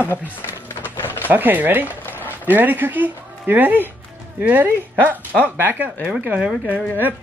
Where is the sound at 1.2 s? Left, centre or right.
Right.